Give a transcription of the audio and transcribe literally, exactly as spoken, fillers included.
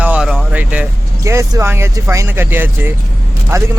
வரோம், right. Case வாங்கியாச்சு, fine கட்டியாச்சு. அதுக்கு.